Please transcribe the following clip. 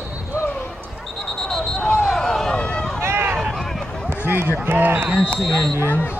Procedure call against the Indians.